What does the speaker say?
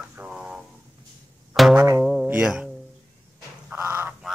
Bakso Iya.